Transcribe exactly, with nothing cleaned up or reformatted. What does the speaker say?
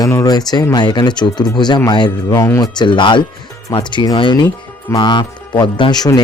রয়েছে। মা এখানে চতুর্ভুজা, মায়ের রং হচ্ছে লাল, মা ত্রিনয়নী, মা পদ্মাসনে।